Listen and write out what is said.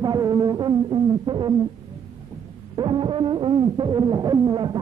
وإن انسئل وإن انسئل حلوك.